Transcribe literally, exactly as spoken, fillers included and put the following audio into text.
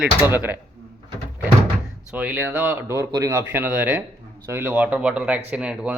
ಇಟ್ಕೋಬೇಕ್ರಿ. So ಇಲ್ಲಿ ಏನದ, door cooling option ಅದ ರೀ. ಸೊ ಇಲ್ಲಿ water bottle racks ಏನು ಇಟ್ಕೊಂಡು.